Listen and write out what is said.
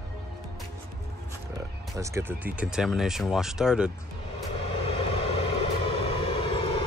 But let's get the decontamination wash started.